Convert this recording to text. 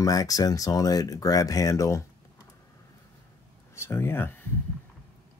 Accents on it, grab handle. So yeah.